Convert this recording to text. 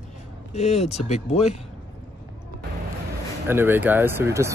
It's a big boy. Anyway guys, so we just